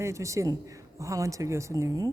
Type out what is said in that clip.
해주신 황원철 교수님.